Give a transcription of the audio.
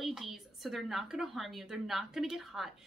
LEDs, so they're not gonna harm you. They're not gonna get hot.